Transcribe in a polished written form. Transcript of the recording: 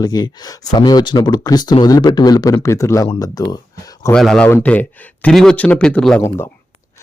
సమయం వచ్చినప్పుడు క్రీస్తును వదిలిపెట్టి వెళ్ళిపోయిన పేతురులాగా ఉండొద్దు. ఒకవేళ అలా ఉంటే తిరిగి వచ్చిన పేతురులాగా ఉందాం.